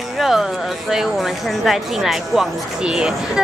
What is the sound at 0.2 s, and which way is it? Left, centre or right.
Speech, centre.